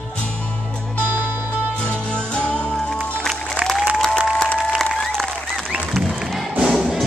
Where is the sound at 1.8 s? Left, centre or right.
Left.